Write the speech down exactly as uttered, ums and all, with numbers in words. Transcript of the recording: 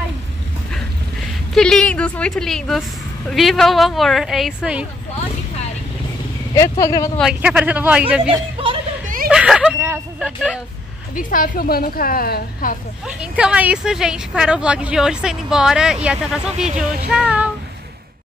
Que lindos, muito lindos. Viva o amor, é isso aí. Vlog, Karen. Eu tô gravando vlog. Quer aparecer no vlog, Gabi? Embora também. Graças a Deus. Eu vi que você tava filmando com a Rafa. Então é isso, gente, para o vlog de hoje. Estou indo embora e até o próximo vídeo. Tchau!